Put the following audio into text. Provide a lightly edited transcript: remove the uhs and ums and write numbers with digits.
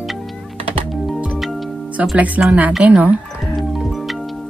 So, flex lang natin, no?